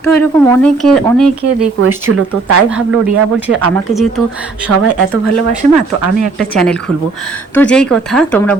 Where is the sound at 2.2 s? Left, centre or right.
Right.